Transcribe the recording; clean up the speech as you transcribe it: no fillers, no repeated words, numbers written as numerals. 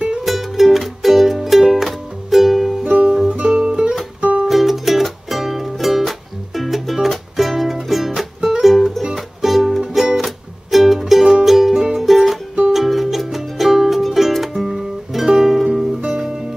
(no speech)